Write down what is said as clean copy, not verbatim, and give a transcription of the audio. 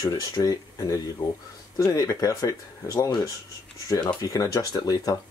Sure it's straight, and there you go. Doesn't need to be perfect, as long as it's straight enough. You can adjust it later.